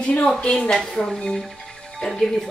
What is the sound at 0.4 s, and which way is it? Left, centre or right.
Speech, left.